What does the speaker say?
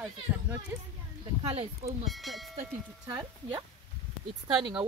As you can notice, the color is almost starting to turn. Yeah, it's turning.